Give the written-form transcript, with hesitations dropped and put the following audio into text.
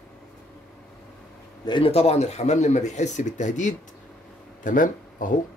لأن طبعا الحمام لما بيحس بالتهديد، تمام اهو.